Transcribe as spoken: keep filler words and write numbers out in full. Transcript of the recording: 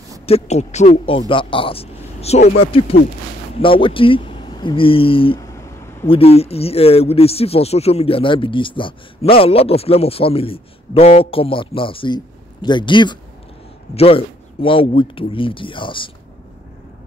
Take control of that house. So my people, now wetin we we dey uh, we dey see for social media now be this now. Now a lot of Clemon family don come out now see they give Joy one week to leave the house.